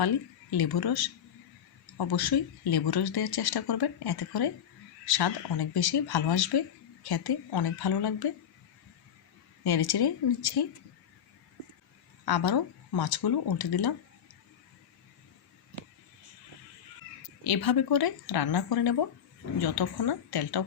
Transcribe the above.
লেবু রস, অবশ্যই লেবু রস দেওয়ার চেষ্টা করবেন, এতে করে স্বাদ অনেক বেশি ভালো আসবে, খেতে অনেক ভালো লাগবে। নেড়ে চেড়ে নিচ্ছি। আবারও মাছগুলো উল্টে দিলাম। এভাবে করে রান্না করে নেব যতক্ষণ না তেলটা।